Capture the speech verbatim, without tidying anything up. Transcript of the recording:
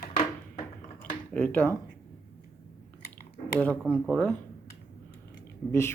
এটা এরকম করে বিশ।